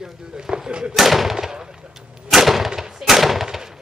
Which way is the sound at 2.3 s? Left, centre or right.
Centre.